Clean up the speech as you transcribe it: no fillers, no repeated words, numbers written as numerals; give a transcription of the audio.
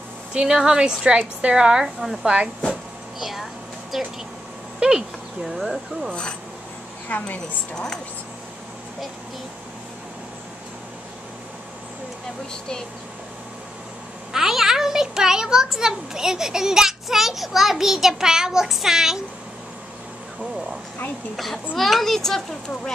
Do you know how many stripes there are on the flag? Yeah, 13. There you go. Cool. How many stars? 50. For every state. I will make fireworks and that sign will be the fireworks sign. Cool. I think that's We all need something for red.